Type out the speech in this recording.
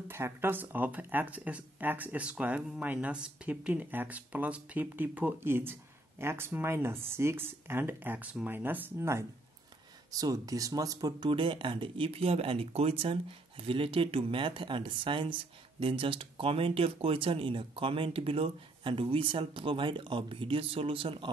Factors of x square minus 15x plus 54 is x minus 6 and x minus 9. So this much for today, and if you have any question related to math and science, then just comment your question in a comment below and we shall provide a video solution.